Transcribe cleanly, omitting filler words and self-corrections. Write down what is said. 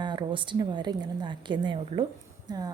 റോസ്റ്റിന് പകരം ഇങ്ങനെ ഒന്ന് ആക്കിയെന്നേ ഉള്ളൂ.